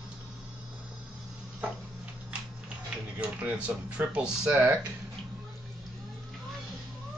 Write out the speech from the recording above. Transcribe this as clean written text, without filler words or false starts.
And you're going to put in some triple sec.